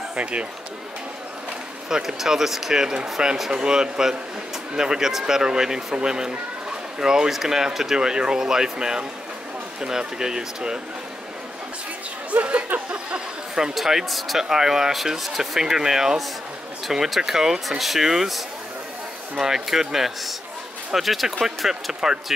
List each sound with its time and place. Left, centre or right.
0.1 s speech: right
1.9 s speech: centre
12.3 s speech: right
12.9 s a sound: right
13.7 s speech: centre
14.4 s speech: centre